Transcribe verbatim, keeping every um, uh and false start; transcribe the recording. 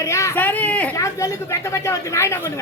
சரி. யார் சொல்லுக்கு பெத்த பெத்த வந்து நான் என்ன பண்ணுவேன்?